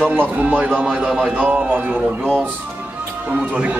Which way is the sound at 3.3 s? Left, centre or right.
Right.